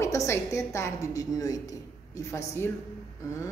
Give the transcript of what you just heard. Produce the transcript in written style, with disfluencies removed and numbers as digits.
ta sai te tardi di noiti. I fasil?